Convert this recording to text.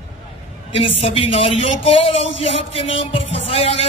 इन सभी नारियों को लव जिहाद के नाम पर फंसाया गया।